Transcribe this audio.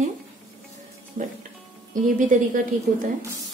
But ये भी तरीका ठीक होता है।